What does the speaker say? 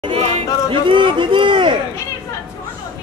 दीदी दीदी।